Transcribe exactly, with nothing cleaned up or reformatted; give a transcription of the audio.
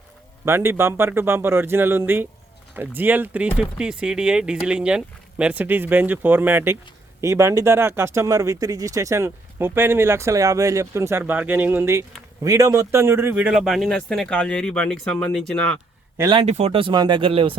బండి bumper to bumper original ఉంది. G L three fifty C D I diesel engine, Mercedes Benz four matic. ఈ బండి ధర customer with registration ముప్పై ఎనిమిది లక్షల యాభై వేలు చెప్తుంది సార్. బార్గెనింగ్ ఉంది. వీడియో మొత్తం చూడరు. వీడియోలో బండి నచ్చితేనే కాల్ చేయరు. ఈ బండికి సంబంధించిన ఎలాంటి ఫొటోస్ మన దగ్గర లేవు సార్.